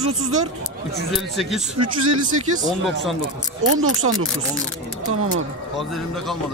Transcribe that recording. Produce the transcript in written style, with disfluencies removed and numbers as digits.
34 358 358 1099. 1099. Tamam abi. Fazla elimde kalmadı.